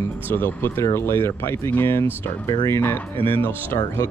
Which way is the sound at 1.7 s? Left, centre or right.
Left.